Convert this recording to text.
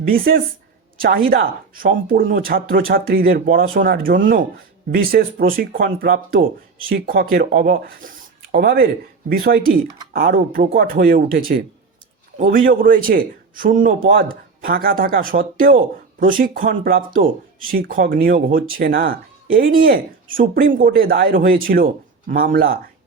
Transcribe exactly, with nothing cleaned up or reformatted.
বিশেষ চাহিদা সম্পূর্ণ ছাত্রছাত্রীদের পড়াশোনার জন্য বিশেষ প্রশিক্ষণপ্রাপ্ত শিক্ষকের অব অভাবের বিষয়টি আরও প্রকট হয়ে উঠেছে। অভিযোগ রয়েছে, শূন্য পদ ফাঁকা থাকা সত্ত্বেও প্রশিক্ষণপ্রাপ্ত শিক্ষক নিয়োগ হচ্ছে না। এই নিয়ে সুপ্রিম কোর্টে দায়ের হয়েছিল মামলা।